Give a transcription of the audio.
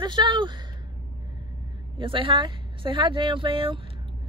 The show. You gonna say hi? Say hi, Jam Fam.